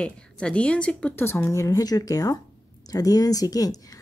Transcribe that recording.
자, 니은식부터 정리를 해줄게요. 자, 니은식인.